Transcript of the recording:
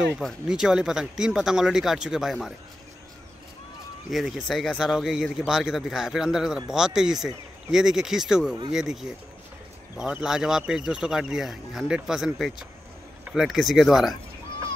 ऊपर नीचे वाली पतंग, 3 पतंग ऑलरेडी काट चुके भाई हमारे। ये देखिए सही कैसा रहोगे, ये देखिए बाहर की तरफ दिखाया, फिर अंदर की तरफ बहुत तेज़ी से, ये देखिए खींचते हुए, ये देखिए बहुत लाजवाब पेच दोस्तों काट दिया है, 100% पेच फ्लैट किसी के द्वारा।